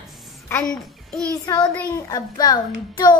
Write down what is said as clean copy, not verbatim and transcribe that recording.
And he's holding a bone.